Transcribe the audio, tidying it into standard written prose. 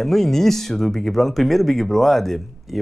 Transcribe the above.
No início do Big Brother, no primeiro Big Brother,